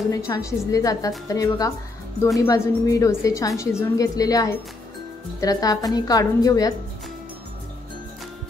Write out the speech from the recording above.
बाजूने छान शिजले जातात. तर हे बघा, दोन्ही बाजूने मी डोसे छान शिजवून घेतलेले आहेत. तर आता आपण हे काढून घेऊयात.